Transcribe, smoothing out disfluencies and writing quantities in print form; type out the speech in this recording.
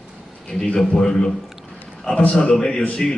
Querido pueblo, ha pasado medio siglo.